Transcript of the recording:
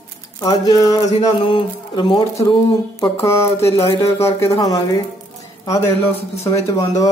اج اسیں تہانوں ریموٹ تھرو پکھا تے لائٹ کر کے دکھاواں گے۔ آہ دیکھ لو، سوئچ بند وا۔